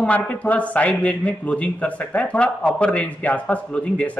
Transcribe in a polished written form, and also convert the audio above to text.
Market थोड़ा sideways में closing कर सकता है, थोड़ा अपर रेंज के आसपास क्लोजिंग दे सकता है।